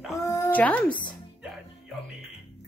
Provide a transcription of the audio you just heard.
Drums. That's yummy.